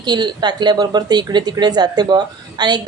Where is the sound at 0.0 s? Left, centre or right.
Centre.